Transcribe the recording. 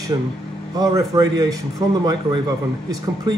RF radiation from the microwave oven is completely